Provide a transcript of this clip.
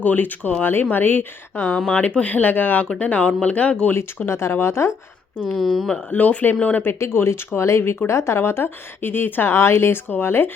గోలించుకోవాలి. మరి మాడిపోయేలాగా కాకుండా నార్మల్గా గోలించుకున్న తర్వాత లో ఫ్లేమ్లోనే పెట్టి గోలించుకోవాలి ఇవి కూడా. తర్వాత ఇది ఆయిల్ వేసుకోవాలి.